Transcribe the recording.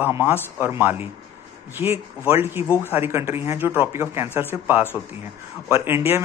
Bahamas और माली। ये world की वो सारी कंट्री हैं जो tropic of cancer से पास होती हैं। और इंडिया में।